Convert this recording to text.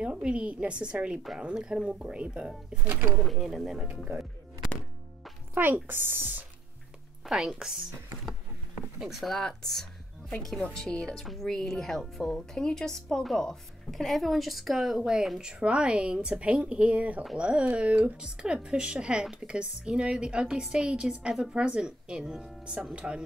They aren't really necessarily brown, they're kind of more grey, but if I draw them in and then I can go. Thanks. Thanks. Thanks for that. Thank you, Mochie. That's really helpful. Can you just bog off? Can everyone just go away? I'm trying to paint here. Hello. Just kind of push ahead because, you know, the ugly stage is ever present in sometimes.